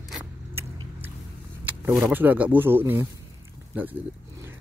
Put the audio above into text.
Beberapa sudah agak busuk nih.